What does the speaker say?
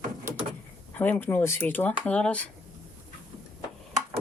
Вимкнули світло зараз.